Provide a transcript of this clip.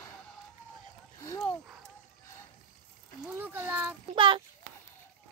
Blue color.